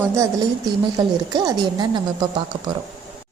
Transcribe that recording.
வந்து அதுலேயும் தீமைகள் இருக்குது. அது என்னன்னு நம்ம இப்போ பார்க்க போகிறோம்.